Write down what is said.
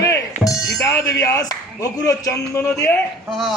সীতা দেবী আজ অগুর চন্দন দিয়ে।